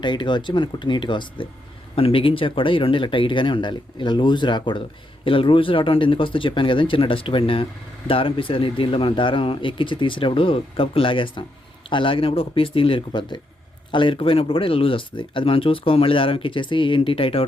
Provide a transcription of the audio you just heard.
టైట్గా వచ్చి మన కుట్టు నీట్గా వస్తుంది. మనం బిగించాక కూడా ఈ రెండు ఇలా టైట్గానే ఉండాలి, ఇలా లూజ్ రాకూడదు. ఇలా లూజ్ రావడం అంటే ఎందుకు వస్తుందో చెప్పాను కదా, చిన్న డస్ట్ పడినా దారం పీస్ అని దీనిలో మనం దారం ఎక్కించి తీసేటప్పుడు కప్పుకు లాగేస్తాం. ఆ లాగినప్పుడు ఒక పీస్ దీనిలో ఇరుక్కుపోద్ది. అలా ఇరుక్కుపోయినప్పుడు కూడా ఇలా లూజ్ వస్తుంది. అది మనం చూసుకో, మళ్ళీ దారం ఎక్కించేసి ఏంటి టైట్.